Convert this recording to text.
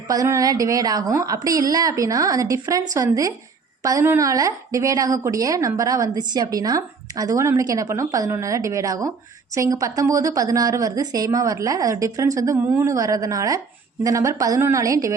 11ஆல் divide ஆகும். அப்படி இல்லை அப்படின்னா அந்த டிஃப்ரென்ஸ் வந்து 11ஆல் டிவைட் ஆகக்கூடிய நம்பராக வந்துச்சு அப்படின்னா அதுவும் நம்மளுக்கு என்ன பண்ணும்? 11ஆல் டிவைட் ஆகும். ஸோ இங்கே 19 16 வருது, சேமாக வரல. அது டிஃப்ரென்ஸ் வந்து 3 வர்றதுனால இந்த நம்பர் 11ஆலையும் டிவைட்.